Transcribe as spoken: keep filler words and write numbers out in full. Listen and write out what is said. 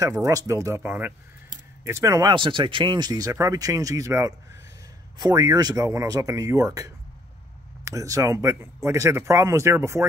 Have a rust buildup on it. It's been a while since I changed these. I probably changed these about four years ago when I was up in New York. So, but like I said, the problem was there before.